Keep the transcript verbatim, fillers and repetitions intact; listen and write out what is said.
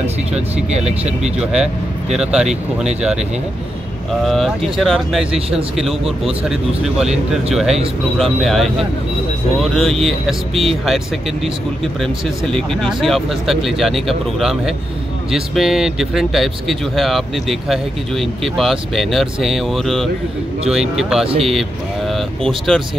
Constituency के election भी जो है तेरह तारीख को होने जा रहे हैं। टीचर ऑर्गेनाइजेशंस के लोग और बहुत सारे दूसरे वॉलंटियर जो है इस प्रोग्राम में आए हैं और ये S P higher secondary school के प्रेमिसेस से लेकर D C office तक ले जाने का प्रोग्राम है, जिसमें डिफरेंट टाइप्स के जो है आपने देखा है कि जो इनके पास बैनर्स हैं और जो इनके पास ये पोस्टर्स हैं।